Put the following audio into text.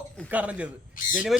ഉദ്ഘാടനം ചെയ്തത്. ജനുവരി.